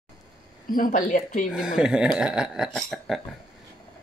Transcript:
น้องปันเลียดครีมกินหมดเลย